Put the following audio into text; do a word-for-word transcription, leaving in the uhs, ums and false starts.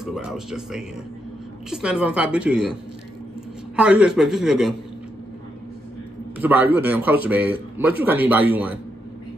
What I was just saying. Just stands on top bitch here. How do you expect this nigga to buy you a damn Coach bag? But you can't even buy you one.